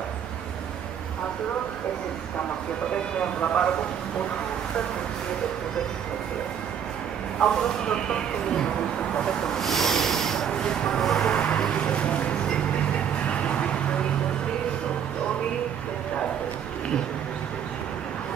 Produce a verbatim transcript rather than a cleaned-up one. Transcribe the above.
ასე რომ ესეც გამახსენდა, ეს მე ვლაპარაკობ ოთხმოცდათექვსმეტ ოცდაჩვიდმეტ წელს. ალბათ. ორი უნივერსიტეტში.